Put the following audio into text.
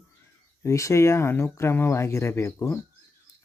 ವಿಷಯ ಅನುಕ್ರಮವಾಗಿರಬೇಕು.